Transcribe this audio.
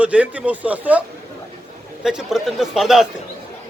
जयंती महोत्सव असतो त्याची प्रचंड स्पर्धा असते.